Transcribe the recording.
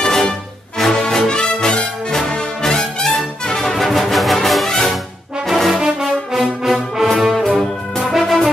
(no speech)